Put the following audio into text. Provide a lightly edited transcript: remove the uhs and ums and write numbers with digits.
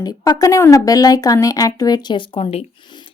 పక్కనే ఉన్న బెల్ ఐకాన్ని యాక్టివేట్ చేసుకోండి.